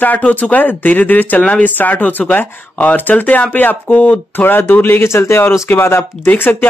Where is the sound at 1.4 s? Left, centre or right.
Left.